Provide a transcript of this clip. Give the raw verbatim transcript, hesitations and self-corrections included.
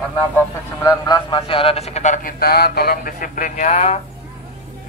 Karena covid sembilan belas masih ada di sekitar kita, tolong disiplinnya.